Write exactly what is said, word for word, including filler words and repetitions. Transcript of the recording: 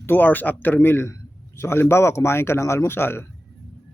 Two hours after meal. So halimbawa, kumain ka ng almusal.